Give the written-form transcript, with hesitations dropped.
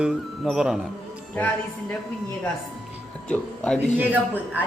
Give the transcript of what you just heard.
എന്നാ പറയണേ. ലാലീസിന്റെ കുഞ്ഞിയ കാസ്. അച്ചോ. കുഞ്ഞിയ കപ്പ്.